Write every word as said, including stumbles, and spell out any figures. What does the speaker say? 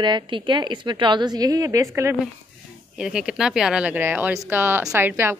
रहा है, ठीक है। इसमें ट्राउजर्स यही है बेस कलर में, ये देखें कितना प्यारा लग रहा है। और इसका साइड पे आप।